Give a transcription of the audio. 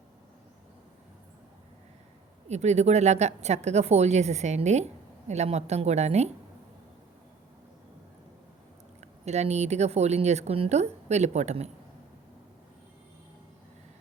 ఇప్పుడు ఇది కూడా ఇలాగ చక్కగా ఫోల్డ్ చేసేసేయండి. ఇలా మొత్తం కూడా ఇలా నీట్గా ఫోల్డింగ్ చేసుకుంటూ వెళ్ళిపోవటమే.